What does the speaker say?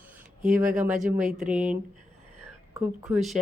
ही बघा माझी मैत्रीण खूप खुश आहे.